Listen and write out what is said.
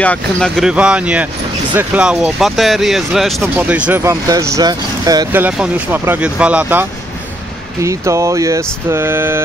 Jak nagrywanie zechlało baterię, zresztą podejrzewam też, że telefon już ma prawie 2 lata i to jest.